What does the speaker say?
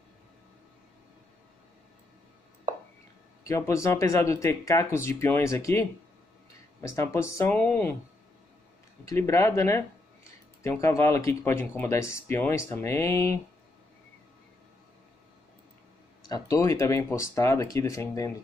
Aqui é uma posição, apesar de eu ter cacos de peões aqui, mas tá uma posição equilibrada, né? Tem um cavalo aqui que pode incomodar esses peões também. A torre tá bem postada aqui, defendendo.